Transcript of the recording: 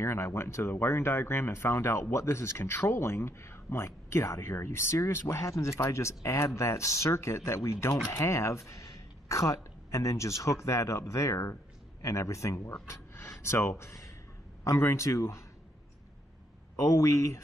And I went into the wiring diagram and found out what this is controlling. I'm like, get out of here. Are you serious? What happens if I just add that circuit that we don't have, cut, and then just hook that up there, and everything worked? So I'm going to OE.